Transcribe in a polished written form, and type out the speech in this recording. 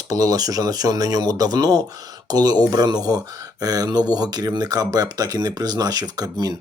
Спалилась уже на ньому давно, коли обраного нового керівника БЕП так і не призначив Кабмін.